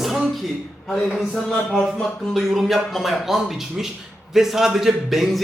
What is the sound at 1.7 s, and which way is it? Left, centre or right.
A man's voice, centre.